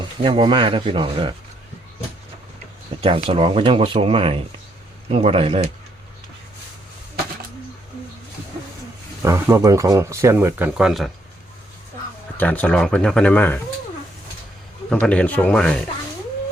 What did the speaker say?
ยังบ่มาเด้อพี่น้องเด้อ อาจารย์สลองก็ยังบ่ส่งมาให้ ยังบ่ได้เลย เอามาเบิ่งของเซียนมืดกันก่อนซั่น อาจารย์สลองเพิ่นยังบ่ได้มา ยังบ่ได้เห็นส่งมาให้